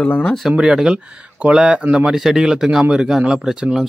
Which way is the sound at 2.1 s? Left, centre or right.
Centre.